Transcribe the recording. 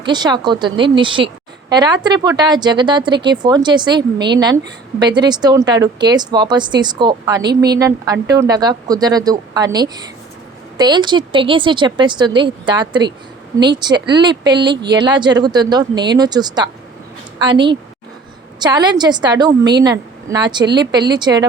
Shock అవుతుంది నిషి. రాత్రిపూట జగదాత్రికి phone చేసి మీనన్ బెదిరిస్తూ ఉంటాడు. కేసు వాపస్ తీసుకో అని మీనన్ అంటూ ఉండగా కుదరదు అని తేల్చి తెగేసి చెప్పేస్తుంది దాత్రి. నీ చెల్లి పెళ్ళి ఎలా జరుగుతుందో నేను చూస్తా అని ఛాలెంజ్ చేస్తాడు మీనన్. నా చెల్లి పెళ్లి చేయడం.